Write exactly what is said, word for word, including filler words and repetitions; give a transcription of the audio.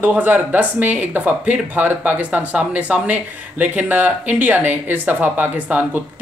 दो हज़ार दस में एक दफ़ा फिर भारत पाकिस्तान सामने सामने, लेकिन इंडिया ने इस दफ़ा पाकिस्तान को।